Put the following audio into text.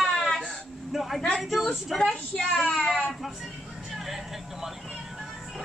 No, I gave you Nag-toothbrush siya. Can't take the money with you.